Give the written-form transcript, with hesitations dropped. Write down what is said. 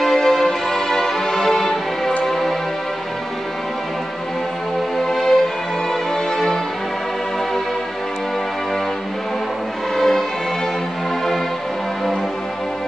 (no speech)